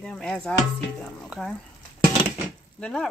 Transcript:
Them as I see them, okay? They're not